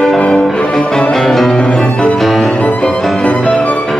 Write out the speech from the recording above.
(no speech)